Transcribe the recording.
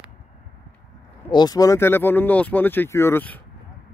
Osman'ın telefonunda Osman'ı çekiyoruz.